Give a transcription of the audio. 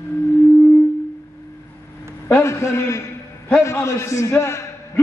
Elxe'nin her hanesinde.